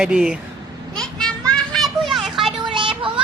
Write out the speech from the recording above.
ดี แนะนำว่าให้ผู้ใหญ่คอยดูแลเพราะว่า